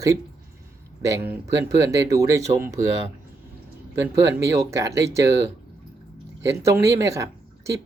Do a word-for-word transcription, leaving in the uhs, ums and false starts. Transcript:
คลิป แบ่งเพื่อนๆได้ดูได้ชมเผื่อ เพื่อนๆมีโอกาสได้เจอ เห็นตรงนี้ไหมครับ ที่